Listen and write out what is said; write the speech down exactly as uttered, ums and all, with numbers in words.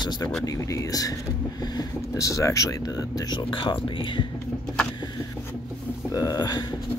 Since there were D V Ds. This is actually the digital copy. The